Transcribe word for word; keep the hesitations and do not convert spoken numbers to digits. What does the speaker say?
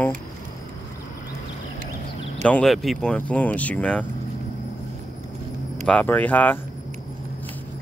Don't let people influence you, man. Vibrate high.